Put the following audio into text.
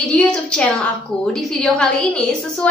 Di YouTube channel aku. Di video kali ini, sesuai